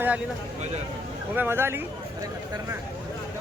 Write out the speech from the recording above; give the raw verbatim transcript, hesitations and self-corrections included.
मजा आली ना? मजा. मजा आली. अरे खतरनाक.